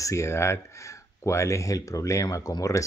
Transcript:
Ansiedad, cuál es el problema, cómo